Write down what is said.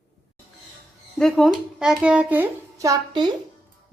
দেখুন, একে একে চারটি।